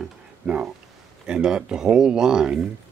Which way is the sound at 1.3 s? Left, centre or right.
Centre.